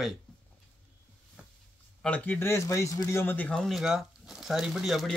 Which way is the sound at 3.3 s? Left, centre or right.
Centre.